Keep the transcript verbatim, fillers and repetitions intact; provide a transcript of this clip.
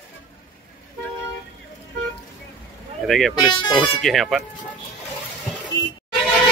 ये देखिए पुलिस पहुंच चुकी है यहाँ पर।